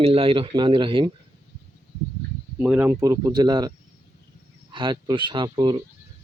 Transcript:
বিসমিল্লাহির রহমানির রহিম। মনিরামপুর উপজেলার হায়াতপুর শাহপুর।